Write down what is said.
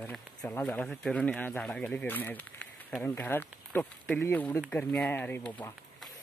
तर चला जरासं फिरून या, झाडाखाली फिरून या, कारण घरात टोटली एवढी गरमी आहे. अरे बाबा.